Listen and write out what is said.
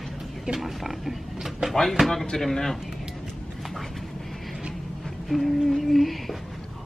Get my phone. Why are you talking to them now?